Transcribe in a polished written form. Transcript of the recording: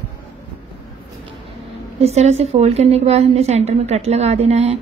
इस तरह से फोल्ड करने के बाद हमने सेंटर में कट लगा देना है।